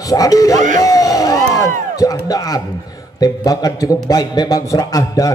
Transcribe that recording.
Sadi dan Jahdan. Tembakan cukup baik memang serang Ahdan.